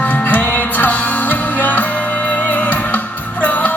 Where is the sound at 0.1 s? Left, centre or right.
Left.